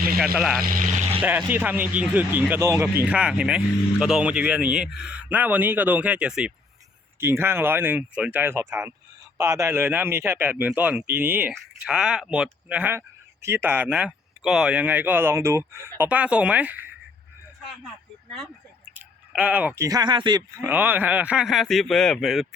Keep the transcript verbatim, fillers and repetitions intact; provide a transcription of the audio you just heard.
เป็นการตลาด แต่ที่ทำจริงๆ คือกิ่งกระโดงกับกิ่งข้างเห็นไหมกระโดงมันจะเวียนอย่างนี้ณวันนี้กระโดงแค่เจ็ดสิบ กิ่งข้างร้อยหนึ่งสนใจสอบถามป้าได้เลยนะ มีแค่แปดหมื่นต้น ปีนี้ช้าหมดนะฮะที่ตราดนะ ก็ยังไงก็ลองดูขอป้าส่งไหม ข้างห้าสิบนะไม่ใช่ เออเอากิ่งข้างห้าสิบอ๋อข้างห้าสิบเออ.